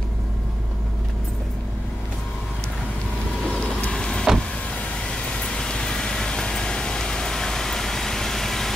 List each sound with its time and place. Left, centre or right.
3.4 s vehicle: centre